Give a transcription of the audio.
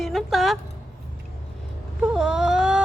น้ำตา โอ้